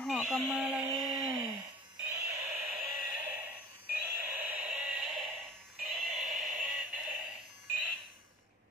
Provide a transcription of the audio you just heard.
เหาะกลับมาเลย